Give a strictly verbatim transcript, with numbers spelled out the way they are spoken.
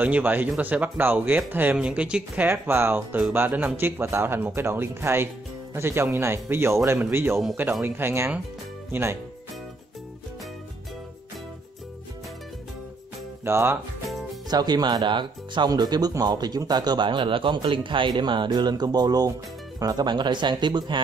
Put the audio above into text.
Như vậy thì chúng ta sẽ bắt đầu ghép thêm những cái chick khác vào từ ba đến năm chick và tạo thành một cái đoạn linkage. Nó sẽ trông như này. Ví dụ ở đây mình ví dụ một cái đoạn linkage ngắn như này. Đó. Sau khi mà đã xong được cái bước một thì chúng ta cơ bản là đã có một cái linkage để mà đưa lên combo luôn. Hoặc là các bạn có thể sang tiếp bước hai.